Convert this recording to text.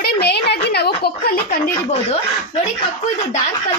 ನೋಡಿ, ಮೇನ್ ಆಗಿ ನಾವು ಕೊಕ್ಕಲ್ಲಿ ಕಂಡುಹಿಡಿಬಹುದು. ನೋಡಿ, ಕೊಕ್ಕು ಇದು ಡಾರ್ಕ್ ಕಲರ್.